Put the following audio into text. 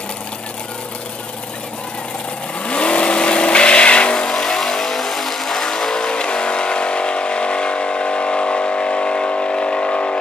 (no speech)